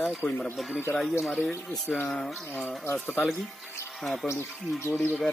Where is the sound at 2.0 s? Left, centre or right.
Centre.